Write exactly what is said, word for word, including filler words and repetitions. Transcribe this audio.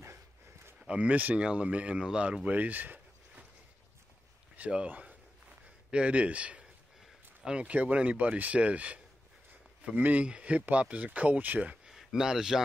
A missing element in a lot of ways. So, yeah, it is. I don't care what anybody says. For me, hip-hop is a culture, not a genre.